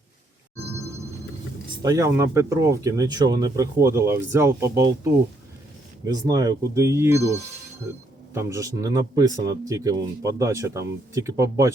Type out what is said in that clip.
Стояв на Петровці, нічого не приходило, взяв по болту, не знаю, куди їду. Там же ж не написано, тільки вон подача, там тільки побачив.